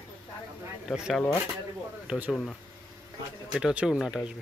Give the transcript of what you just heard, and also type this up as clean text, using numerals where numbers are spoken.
এটা সালোয়ার, এটা হচ্ছে ওড়না, এটা হচ্ছে ওড়নাটা আসবে।